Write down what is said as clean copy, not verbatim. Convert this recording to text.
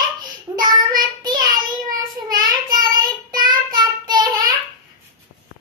डोमती elements में चरित्र करते हैं।